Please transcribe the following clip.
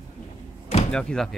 La ki zafer?